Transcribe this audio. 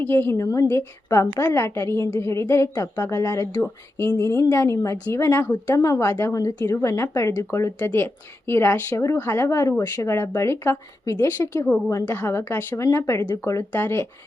ಇನ್ನು ಮುಂದೆ bumper lottery ಎಂದು ಹೇಳಿದರೆ ತಪ್ಪಾಗಲಾರದು. ಇಂದಿನಿಂದ ನಿಮ್ಮ ಜೀವನ ಉತ್ತಮವಾದ ಒಂದು ತಿರುವನ್ನು ಪಡೆದುಕೊಳ್ಳುತ್ತದೆ. ಈ ರಾಶಿಯವರು ಹಲವಾರು ವರ್ಷಗಳ ಬಳಿಕ ವಿದೇಶಕ್ಕೆ ಹೋಗುವಂತಹ ಅವಕಾಶವನ್ನು ಪಡೆದುಕೊಳ್ಳುತ್ತಾರೆ.